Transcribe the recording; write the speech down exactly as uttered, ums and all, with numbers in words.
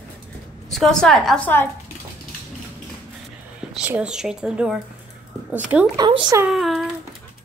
Let's go outside. Outside. She goes straight to the door. Let's go outside.